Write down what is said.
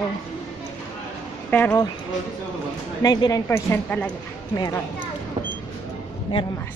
Pero 99% talaga meron. Meron mask.